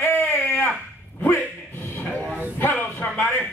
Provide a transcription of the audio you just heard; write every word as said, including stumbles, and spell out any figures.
A witness. Hello, somebody.